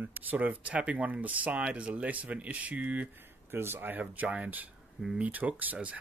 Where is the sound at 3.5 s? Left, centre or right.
Right.